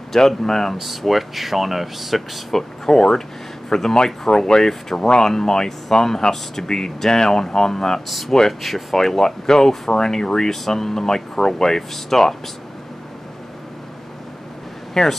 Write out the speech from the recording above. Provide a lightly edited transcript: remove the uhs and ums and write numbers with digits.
Dead man switch on a 6-foot cord. For the microwave to run, my thumb has to be down on that switch. If I let go for any reason, the microwave stops. Here's